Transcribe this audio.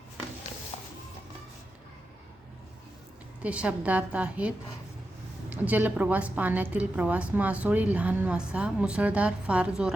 ते शब्दार्थ आहेत: जलप्रवास पाण्यातील प्रवास, मासोळी लहान मासा, मुसळधार फार जोरात.